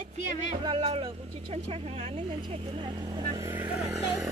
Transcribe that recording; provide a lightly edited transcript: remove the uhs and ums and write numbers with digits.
Lâu lâu rồi cũng chỉ chân chân hàng nên chân chân cái này.